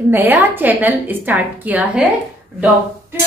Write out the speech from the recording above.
नया channel start किया है, डॉक्टर।